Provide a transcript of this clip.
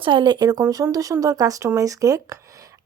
চাইলে এরকম সুন্দর সুন্দর কাস্টমাইজ কেক।